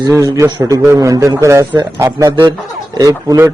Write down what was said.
জিনিসগুলো সঠিকভাবে মেনটেন করা আছে। আপনাদের এই পুলেট।